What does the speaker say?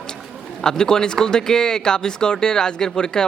আপনি কোন স্কুল থেকে কাব স্কাউটের আজকের পরীক্ষায়?